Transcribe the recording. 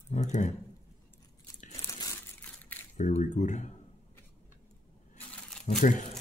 Okay. Very good. Okay.